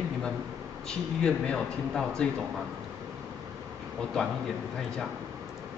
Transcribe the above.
你们去医院没有听到这种吗？我短一点，我看一下。